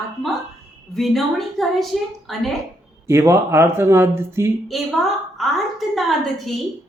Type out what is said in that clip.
આત્મા વિનવણી કરે છે અને એવા આર્તનાદથી. એવા આર્તનાદથી.